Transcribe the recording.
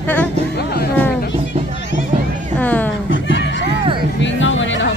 Mingaw ni na.